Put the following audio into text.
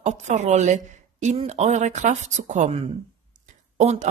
Opferrolle in eure Kraft zu kommen. Und